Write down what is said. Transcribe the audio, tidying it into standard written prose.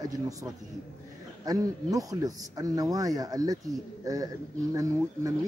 أجل نصرته، أن نخلص النوايا التي ننويها.